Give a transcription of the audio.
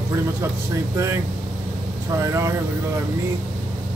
Pretty much got the same thing. Try it out here. Look at all that meat.